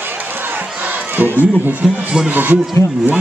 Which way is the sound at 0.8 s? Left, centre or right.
Right.